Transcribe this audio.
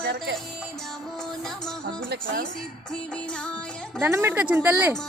దండం పెట్టుకొచ్చింది తల్లి.